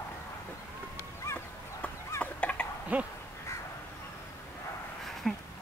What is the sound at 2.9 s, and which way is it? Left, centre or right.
Crow, centre.